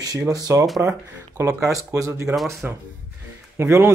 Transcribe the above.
Mochila só pra colocar as coisas de gravação. Um violãozinho.